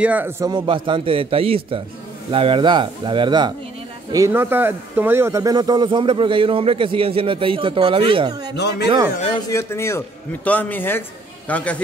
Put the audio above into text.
Somos bastante detallistas, la verdad, la verdad. Y no, como digo, tal vez no todos los hombres, porque hay unos hombres que siguen siendo detallistas toda la vida. No, mire, eso sí yo he tenido. Todas mis ex, aunque así.